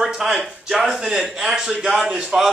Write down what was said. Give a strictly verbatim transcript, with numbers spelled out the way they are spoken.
Time, Jonathan had actually gotten his father.